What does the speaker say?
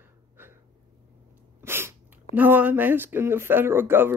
Now I'm asking the federal government.